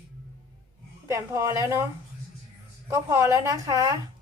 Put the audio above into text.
พี่แปมพอแล้วเนาะ ก็พอแล้วนะคะ